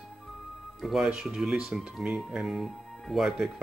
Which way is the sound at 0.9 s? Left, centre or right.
Centre.